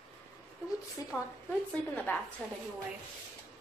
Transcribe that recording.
Who would sleep in the bathtub anyway?